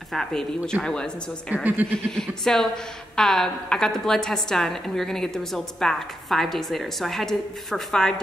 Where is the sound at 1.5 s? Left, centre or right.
Right.